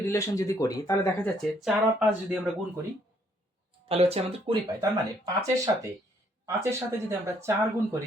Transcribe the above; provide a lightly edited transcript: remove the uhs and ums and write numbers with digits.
Relation যদি করি, তাহলে দেখা যাচ্ছে 4 আর 5 যদি আমরা গুণ করি তাহলে হচ্ছে আমাদের 20 পাই। তার মানে পাঁচের সাথে যদি আমরা 4 গুণ করি।